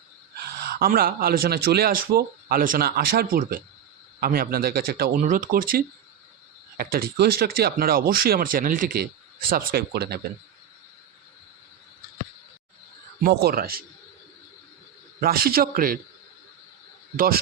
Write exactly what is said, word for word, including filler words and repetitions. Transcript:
আমরা আলোচনায় চলে আসব। আলোচনা আসার পূর্বে আমি আপনাদের কাছে একটা অনুরোধ করছি, একটা রিকোয়েস্ট রাখছি, আপনারা অবশ্যই আমার চ্যানেলটিকে সাবস্ক্রাইব করে নেবেন। মকর রাশি, রাশিচক্রের দশ।